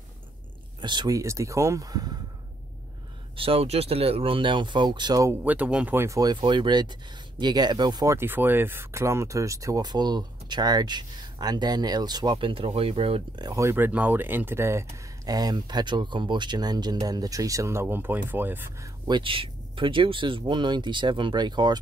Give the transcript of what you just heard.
As sweet as they come. So just a little rundown, folks. So with the 1.5 hybrid, you get about 45 kilometers to a full charge, and then it'll swap into the hybrid mode into the petrol combustion engine, then the 3-cylinder 1.5, which produces 197 brake horsepower.